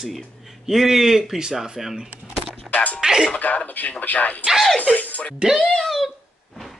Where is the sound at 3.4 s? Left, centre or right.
Left.